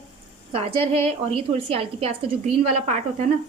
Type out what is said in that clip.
गाजर है और ये थोड़ी सी हल्की प्याज का जो ग्रीन वाला पार्ट होता है ना।